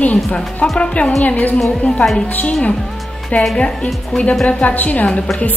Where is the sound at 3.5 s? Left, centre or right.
Left.